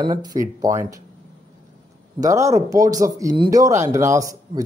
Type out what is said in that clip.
At feedpoint. There are reports of indoor antennas which